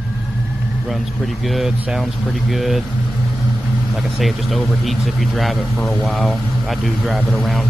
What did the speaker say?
Runs pretty good, sounds pretty good. Like I say, it just overheats if you drive it for a while. I do drive it around.